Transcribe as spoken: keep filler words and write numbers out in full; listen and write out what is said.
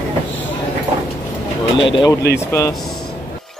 We'll let the elderlies first.